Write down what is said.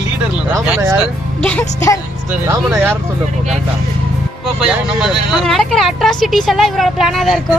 Gangster. Ramanna யாருன்னு சொல்லு கரெக்டா. அங்க நடக்கிற அட்ராசிட்டிஸ் எல்லாம் இவரோட பிளானா தான் இருக்கும்.